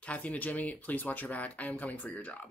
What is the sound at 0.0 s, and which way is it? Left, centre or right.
Speech, left.